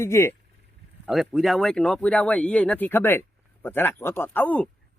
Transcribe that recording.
હવે પૂર્યા હોય કે ન પૂર્યા હોય એ નથી ખબર, પણ જરાક જોતો આવું.